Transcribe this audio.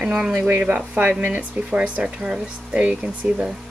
I normally wait about 5 minutes before I start to harvest. There you can see the